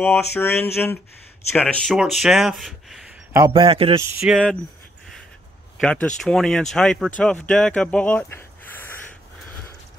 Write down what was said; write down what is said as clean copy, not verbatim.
Washer engine. It's got a short shaft out back of the shed. Got this 20-inch Hypertuff deck I bought.